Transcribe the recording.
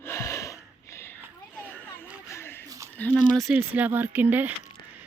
നമ്മൾ സിൽസില പാർക്കിന്റെ.